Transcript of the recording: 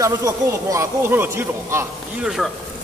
下面做钩子活啊，钩子活有几种啊？一个是。